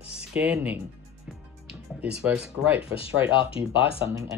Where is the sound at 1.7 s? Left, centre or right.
Centre.